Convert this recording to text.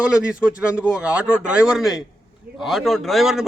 తీసుకొచ్చినందుకు ఒక ఆటో డ్రైవర్ని.